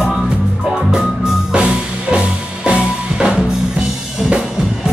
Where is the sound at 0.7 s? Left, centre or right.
Centre.